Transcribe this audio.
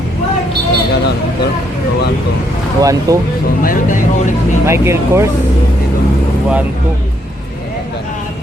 Ganon. 1, 2. 1-2. So, mayroon tayong Rolex dito. Michael Kors. Dito. 1-2.